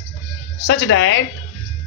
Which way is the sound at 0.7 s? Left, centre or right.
Left.